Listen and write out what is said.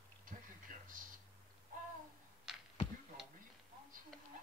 Take a guess. Oh. You know me.